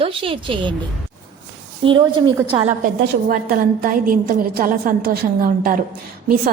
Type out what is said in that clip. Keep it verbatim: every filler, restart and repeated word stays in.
Share చేయండి. ఈరోజు మీకు చాలా పెద్ద శుభవార్తలు అందుతాయి. దీంతో మీరు చాలా సంతోషంగా ఉంటారు. మీ.